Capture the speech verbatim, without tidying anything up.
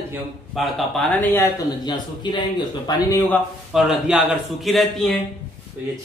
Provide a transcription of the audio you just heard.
बाढ़ का पानी नहीं आए तो नदियां सूखी रहेंगी, उसमें पानी नहीं होगा, और नदियां अगर सूखी रहती हैं तो ये।